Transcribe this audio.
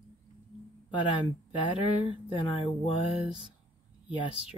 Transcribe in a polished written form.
But I'm better than I was yesterday.